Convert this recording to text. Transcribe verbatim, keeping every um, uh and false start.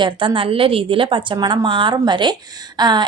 ചേർത്താൽ നല്ല രീതിയിൽ പച്ചമണം മാറും വരെ.